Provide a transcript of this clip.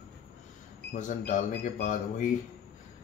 वज़न डालने के बाद वही।